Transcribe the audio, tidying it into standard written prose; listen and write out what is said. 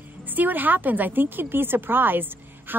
See what happens. I think you'd be surprised how